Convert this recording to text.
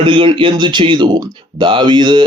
ആടുകൾ എന്തു ചെയ്തു? ദാവീദ്